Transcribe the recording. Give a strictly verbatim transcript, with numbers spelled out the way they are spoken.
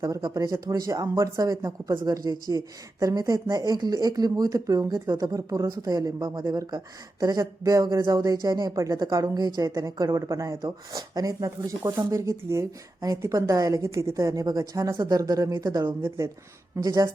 बरं का. पण याच्यात थोडीशी आंबट चव आहेत ना खूपच गरजेची आहे. तर मी इथं ना एक एक लिंबू इथं पिळून घेतलं होतं, भरपूर रस होता या लिंबामध्ये बरं का. तर याच्यात बिया वगैरे जाऊ द्यायच्या नाही, पडल्या तर काढून घ्यायच्या आहेत, त्याने कडवटपणा येतो. आणि इथं थोडीशी कोथिंबीर घेतली आहे आणि ती पण दळायला घेतली तिथं. आणि बघा छान असं दरदर मी इथं दळून घेतलेत, म्हणजे जास्त.